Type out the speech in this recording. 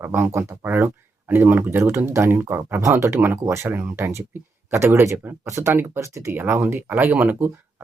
ప్రభావం కొంత పడడం అనేది మనకు జరుగుతుంది. దాని ప్రభావంతో మనకు వర్షాలు ఉంటాయని చెప్పి గత వీడియో చెప్పాను. ప్రస్తుతానికి పరిస్థితి ఎలా ఉంది, అలాగే మనకు